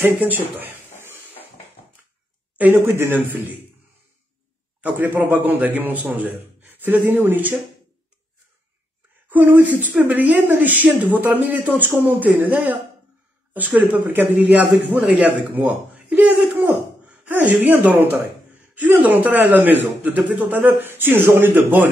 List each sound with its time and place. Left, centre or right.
0.0 s a sound: right
2.7 s a man's voice: right
4.8 s a man's voice: right
9.3 s speech: right
14.0 s a man's voice: right
16.5 s a sound: right
17.3 s a man's voice: right